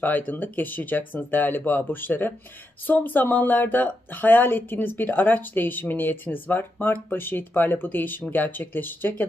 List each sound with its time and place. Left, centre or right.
0.0 s speech: left